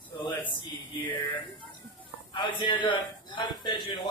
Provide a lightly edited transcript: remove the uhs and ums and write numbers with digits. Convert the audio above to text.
So let's see here. Alexandra, I haven't fed you in a while.